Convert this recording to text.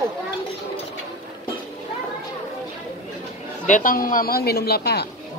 Detang mama, minum la pa.